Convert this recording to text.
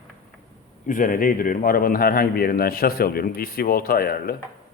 Üzerine değdiriyorum. Arabanın herhangi bir yerinden şasi alıyorum. DC volta ayarlı.